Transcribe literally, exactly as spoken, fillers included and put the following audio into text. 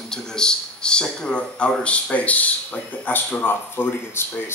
Into this secular outer space, like the astronaut floating in space.